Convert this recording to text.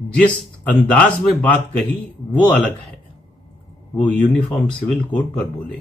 जिस अंदाज में बात कही वो अलग है। वो uniform civil code पर बोले।